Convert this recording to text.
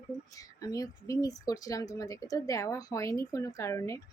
আমিও খুবই মিস করছিলাম তোমাদেরকে, তো দেওয়া হয়নি কোনো কারণে।